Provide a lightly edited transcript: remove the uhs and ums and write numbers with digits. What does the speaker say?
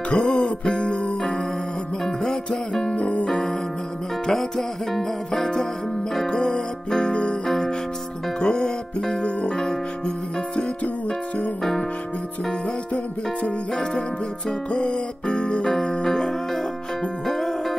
Co-Pilot, man hört dahin nur, man begleitet immer weiter, immer Co-Pilot, bist nun Co-Pilot, jede Situation wird zu leicht und wird zu leicht und wird zur Co-Pilot.